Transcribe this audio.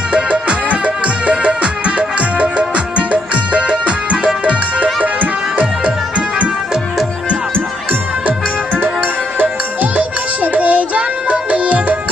এই দেশেতে জন্ম নিয়ে।